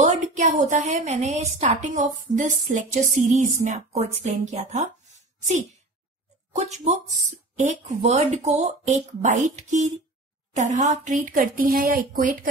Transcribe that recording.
Word क्या होता है मैंने starting of this lecture series में आपको एक्सप्लेन किया था। सी, कुछ बुक्स एक वर्ड को एक बाइट की तरह ट्रीट करती हैं या इक्वेट।